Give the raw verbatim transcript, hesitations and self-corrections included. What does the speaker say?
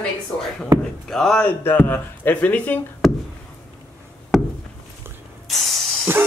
Make a sword. Oh my god. Uh, if anything.